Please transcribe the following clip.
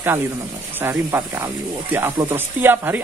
kali teman-teman, sehari 4 kali. Oh, dia upload terus, tiap hari.